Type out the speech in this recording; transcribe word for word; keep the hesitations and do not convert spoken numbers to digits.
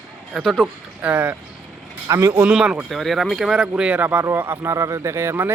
এতটুক আমি অনুমান করতে পারি। আর আমি ক্যামেরা ঘুরে আর আবারও আপনারা দেখাই। আর মানে।